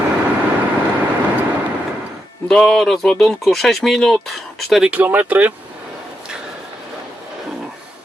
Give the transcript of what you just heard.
Do rozładunku 6 minut, 4 km.